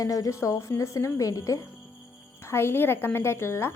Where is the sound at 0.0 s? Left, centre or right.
Left.